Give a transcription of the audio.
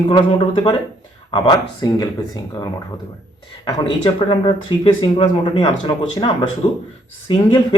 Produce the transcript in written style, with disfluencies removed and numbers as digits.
Synchronous motor হতে পারে, আবার single phase synchronous motor হতে পারে। এখন এই চ্যাপ্টারে আমরা three phase synchronous motor নিয়ে আলোচনা করছি না, আমরা শুধু সিঙ্গেল ফেজ।